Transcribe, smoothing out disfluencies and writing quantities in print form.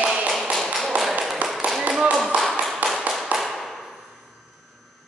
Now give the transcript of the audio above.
Three moves.